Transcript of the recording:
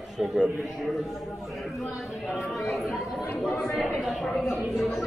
So good.